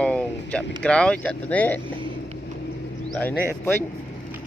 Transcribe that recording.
ចាក់ពីក្រោយចាក់ទៅនេះដៃនេះពេញ។